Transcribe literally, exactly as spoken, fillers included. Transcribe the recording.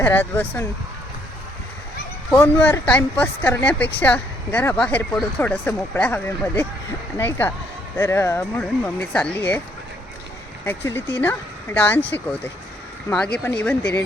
घरात बसून फोनवर टाइमपास करण्यापेक्षा घराबाहेर पडू थोडंसं मोकळ्या हवेमध्ये, नाही का? तर अं, म्हणून मम्मी चालली आहे. ॲक्च्युली ती ना डान्स शिकवते. मागे पण इवन तिने.